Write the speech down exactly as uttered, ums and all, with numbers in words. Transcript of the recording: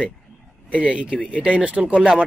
এই যে ইকিবি, এটা ইনস্টল করলে আমার।